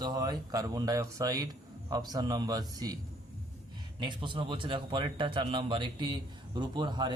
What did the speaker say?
হয় carbon dioxide, option number C. Next প্রশ্ন বলছে দেখো পরেরটা 4 নাম্বার, একটি রূপোর হারে।